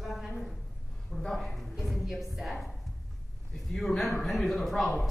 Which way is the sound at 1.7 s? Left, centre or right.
Centre.